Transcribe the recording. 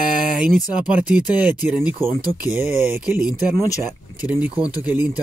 Inizia la partita e ti rendi conto che l'Inter non c'è, ti rendi conto che l'Inter